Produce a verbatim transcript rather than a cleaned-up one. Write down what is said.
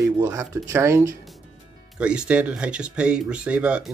Will have to change. Got your standard H S P receiver.